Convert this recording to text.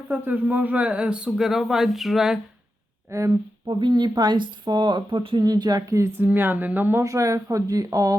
To też może sugerować, że powinni Państwo poczynić jakieś zmiany. No może chodzi o